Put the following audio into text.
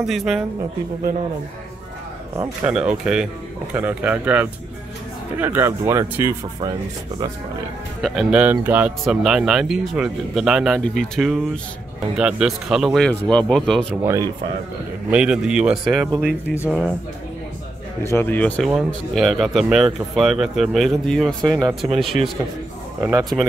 These, man, no people been on them. I'm kind of okay. I think I grabbed one or two for friends, but that's about it. And then got some 990s, what are the 990 V2s, and got this colorway as well. Both those are 185. Made in the USA, I believe these are. These are the USA ones. Yeah, I got the American flag right there, made in the USA. Not too many shoes, or not too many.